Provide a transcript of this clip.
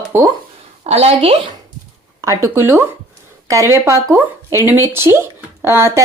పప్పు, అలాగే అటుకులు, కరివేపాకు, ఎండుమిర్చి,